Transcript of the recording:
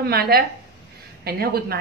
معلقه، هناخد.